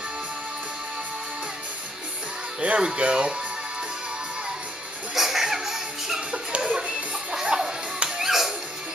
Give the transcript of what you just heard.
There we go.